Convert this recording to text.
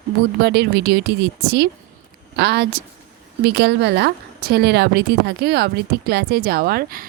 বুধবারের ভিডিওটি দিচ্ছি। আজ বিকালবেলা ছেলের আবৃত্তি থাকে, ওই আবৃত্তি ক্লাসে যাওয়ার।